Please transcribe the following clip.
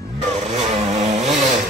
(no speech)